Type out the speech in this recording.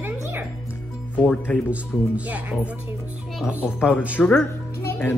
In here. 4 tablespoons of powdered sugar. And